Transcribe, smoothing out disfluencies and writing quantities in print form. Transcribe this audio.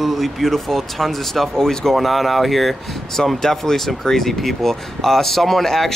Absolutely beautiful, tons of stuff always going on out here. Definitely some crazy people. Someone actually